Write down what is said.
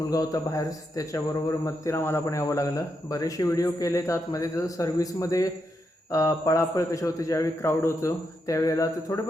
मुलगा होता बाहेर, त्याच्याबरोबर मदतीला मला पण यावं लागलं. बरेचसे व्हिडिओ केलेत आतमध्ये. जसं सर्व्हिसमध्ये पळापळ कशी होते, ज्यावेळी क्राऊड होतो त्यावेळेला ते थोडे.